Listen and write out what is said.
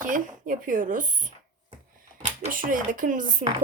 Yapıyoruz. Ve şuraya da kırmızısını.